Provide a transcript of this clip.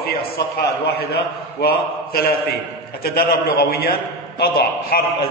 في الصفحة 31. أتدرب لغويا، أضع حرف.